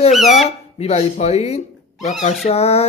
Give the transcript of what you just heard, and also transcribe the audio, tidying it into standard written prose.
و می‌بری پایین و قشنگ.